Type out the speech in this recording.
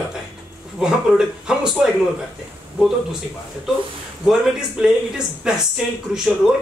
जाता है वहाँ प्रोडक्ट, हम उसको इग्नोर करते हैं, वो तो दूसरी बात है। तो government is playing its best and crucial role।